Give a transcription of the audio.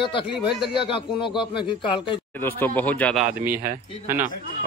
तकलीफ भेल देलियै कोनो गप में की कहलकै। दोस्तों बहुत ज़्यादा आदमी है, है ना।